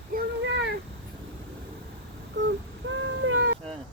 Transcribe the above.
কুমড়া। হ্যাঁ।